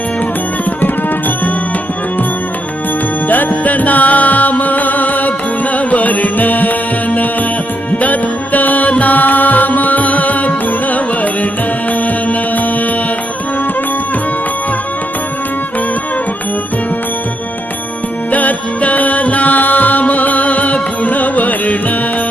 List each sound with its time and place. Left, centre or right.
3.2 s music: left
12.0 s music: left
18.3 s music: left